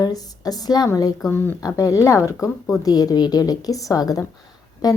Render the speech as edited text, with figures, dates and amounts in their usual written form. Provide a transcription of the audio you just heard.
അസ്സലാമു അലൈക്കും. അപ്പോൾ എല്ലാവർക്കും പുതിയൊരു വീഡിയോയിലേക്ക് സ്വാഗതം. അപ്പോൾ